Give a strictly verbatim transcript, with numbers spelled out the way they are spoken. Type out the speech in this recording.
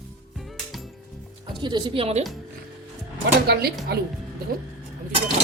আজকের রেসিপি আমাদের butter garlic আলু। দেখুন, আমি কিছু।